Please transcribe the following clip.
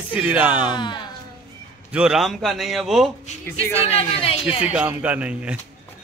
श्री राम। जो राम का नहीं है वो किसी का नहीं है, किसी काम का नहीं है।